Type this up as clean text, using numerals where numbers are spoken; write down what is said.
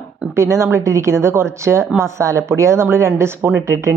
പിന്നെ നമ്മൾ ഇട്ടിരിക്കുന്നത് കുറച്ച് മസാലപ്പൊടി, അത് നമ്മൾ 2 സ്പൂൺ ഇട്ടിട്ടുണ്ട്.